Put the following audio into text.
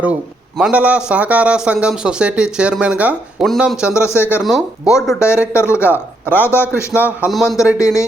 మండల సహకార సంఘం సొసైటీ చైర్మన్గా ఉన్నం చంద్రశేఖర్ను, బోర్డు డైరెక్టర్లుగా రాధాకృష్ణ, హనుమంత్ రెడ్డిని.